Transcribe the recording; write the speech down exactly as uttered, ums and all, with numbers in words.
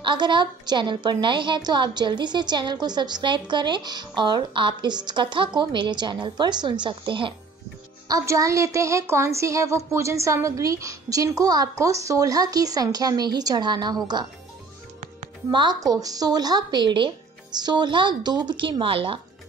अगर आप चैनल पर नए हैं तो आप जल्दी से चैनल को सब्सक्राइब करें और आप इस कथा को मेरे चैनल पर सुन सकते हैं। अब जान लेते हैं कौन सी है वो पूजन सामग्री जिनको आपको सोलह की संख्या में ही चढ़ाना होगा। माँ को सोलह पेड़े, सोलह दूब की माला,